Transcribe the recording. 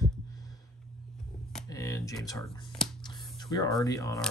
And James Harden. So we are already on our